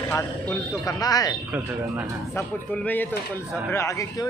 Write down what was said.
कुल तो करना है, कुल तो करना है, सब कुछ कुल में ही है, तो कुल सब आगे क्यों।